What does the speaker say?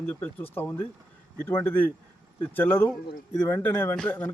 చెప్పేసి చూస్తూ ఉంది. ఇటువంటిది చెల్లదు. ఇది వెంటనే.